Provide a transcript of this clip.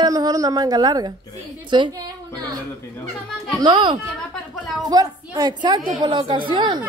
Era mejor una manga larga. Sí. ¿Sí? Una manga No. Que va por la ocasión. Exacto, por la ocasión.